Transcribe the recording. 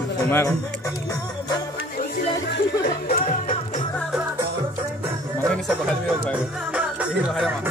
সোমাই আকৌ। মানুহখিনি চব ৰখাই দিবি, ঘূৰাই। এইখিনি ৰখাই দে।